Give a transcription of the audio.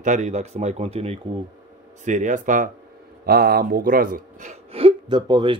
Dacă să mai continui cu seria asta. Am o groază de povești.